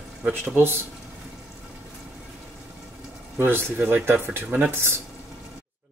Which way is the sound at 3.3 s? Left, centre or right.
Right.